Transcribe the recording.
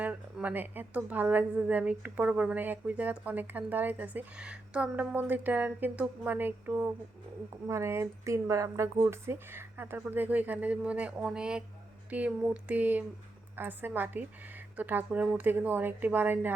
মানে এত ভালো লাগছে যে আমি একটু পর পর মানে একই জায়গায় অনেকক্ষণ দাঁড়াইতেছি। তো আমরা মন্দিরটার কিন্তু মানে একটু মানে তিনবার আমরা ঘুরছি। আর তারপর দেখো এখানে মানে অনেকটি মূর্তি আছে মাটির, তো ঠাকুরের মূর্তি কিন্তু অনেকটি বানাই না।